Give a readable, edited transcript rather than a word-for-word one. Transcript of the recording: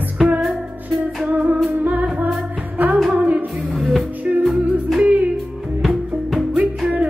Scratches on my heart. I wanted you to choose me. We could.